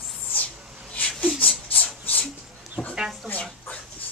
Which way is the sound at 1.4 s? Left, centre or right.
Left.